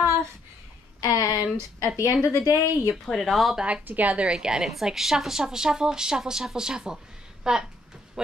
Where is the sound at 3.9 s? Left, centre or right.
Right.